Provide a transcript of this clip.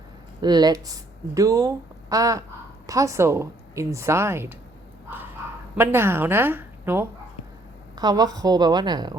Let's do a puzzle inside. มันหนาวนะเนอะคำว่า cold แปลว่าหนาว